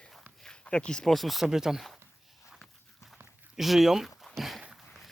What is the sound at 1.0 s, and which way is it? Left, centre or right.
Speech, centre.